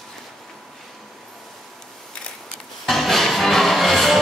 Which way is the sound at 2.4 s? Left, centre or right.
Centre.